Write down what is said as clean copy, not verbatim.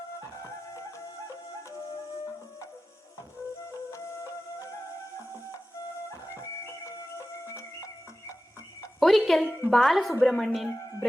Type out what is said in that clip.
ഒരിക്കൽ ബാലസുബ്രഹ്മണ്യൻ